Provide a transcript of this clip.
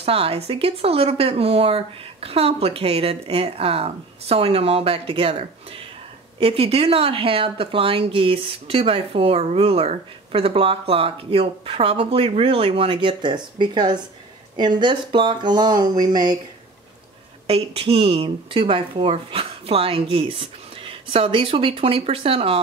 Size, it gets a little bit more complicated sewing them all back together. If you do not have the Flying Geese 2x4 ruler for the BlocLoc, you'll probably really want to get this, because in this block alone we make 18 2x4 flying geese. So these will be 20% off.